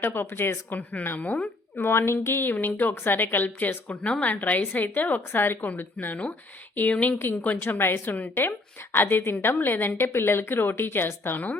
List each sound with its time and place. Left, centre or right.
0.0 s a woman's voice: left
1.2 s speech: left
7.2 s a woman's voice: left